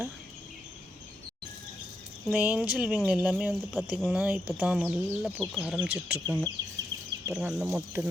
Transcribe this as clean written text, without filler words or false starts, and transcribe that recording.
இந்த angel wing எல்லாமே வந்து பார்த்திங்கன்னா இப்போ தான் நல்லா பூக்க ஆரம்பிச்சிட்ருக்காங்க. பாருங்கள், அந்த மொட்டு.